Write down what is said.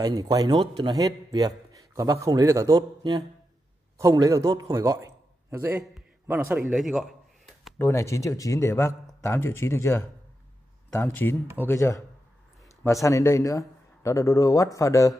Anh thì quay nốt cho nó hết việc. Còn bác không lấy được càng tốt nhé. Không lấy càng tốt, không phải gọi. Nó dễ. Bác nào xác định lấy thì gọi. Đôi này 9 triệu 9 để bác 8 triệu 9 được chưa? 89, ok chưa? Và sang đến đây nữa, đó là đôi Watchfinder.